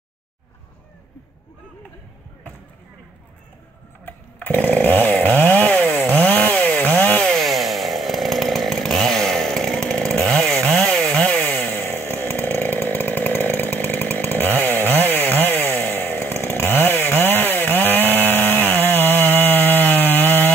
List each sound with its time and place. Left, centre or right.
4.0 s chainsaw: left
4.6 s chainsaw: left
7.2 s chainsaw: centre; by 20.5 s left